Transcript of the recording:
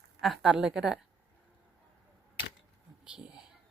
อ่ะ ตัดเลยก็ได้ โอเค